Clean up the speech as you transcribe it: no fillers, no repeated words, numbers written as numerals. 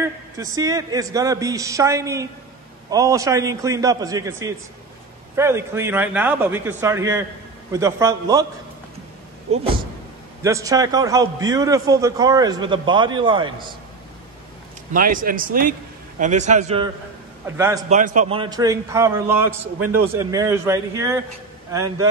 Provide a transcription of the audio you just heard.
To see it, it's gonna be shiny, all shiny and cleaned up. As you can see, it's fairly clean right now, but we can start here with the front look. Oops. Just check out how beautiful the car is with the body lines. Nice and sleek. And this has your advanced blind spot monitoring, power locks, windows and mirrors right here. And